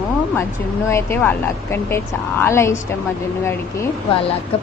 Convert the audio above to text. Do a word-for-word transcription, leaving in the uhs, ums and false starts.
మా జున్ను అయితే వాళ్ళ అక్క అంటే చాలా ఇష్టం మా జున్ను గాడికి. వాళ్ళ అక్క.